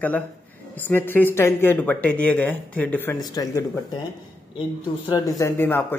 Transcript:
Colour. इसमें 3 style के दुपट्टे दिए गए हैं, 3 डिफरेंट स्टाइल के दुपट्टे हैं। एक दूसरा डिज़ाइन भी मैं आपको